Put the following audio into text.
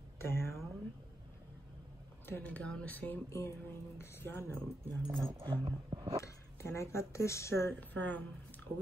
Down. Then I got on the same earrings. Y'all know, y'all know, y'all know. Then I got this shirt from